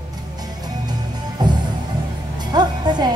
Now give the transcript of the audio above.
好，多謝。